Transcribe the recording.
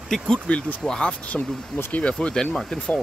Det goodwill, du skulle have haft, som du måske vil have fået i Danmark, den får.